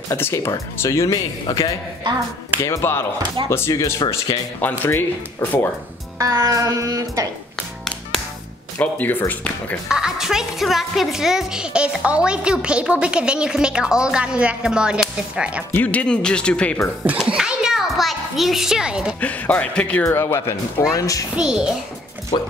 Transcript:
At the skate park. So you and me, okay? Game of bottle. Yep. Let's see who goes first, okay? On 3 or 4? 3. Oh, you go first. Okay. A trick to rock, paper, scissors is always do paper because then you can make an origami wrecking ball and just destroy them. You didn't just do paper. I know, but you should. All right, pick your weapon. Orange. Let's see. What?